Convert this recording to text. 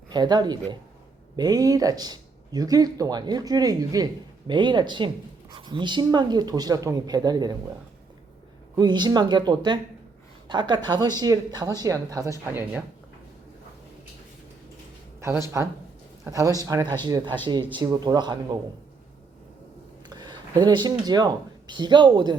배달이 돼. 매일 아침 6일 동안, 일주일에 6일 매일 아침 20만 개의 도시락통이 배달이 되는 거야. 그 20만 개가 또 어때? 다 아까 5시, 5시야, 5시 반이었냐? 5시 반? 5시 반에 다시 집으로 돌아가는 거고. 그들은 심지어 비가 오든